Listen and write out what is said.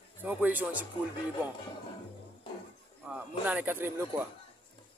Sama position ci poule bi, bon, waaw, mun naa ne quatrième la quoi.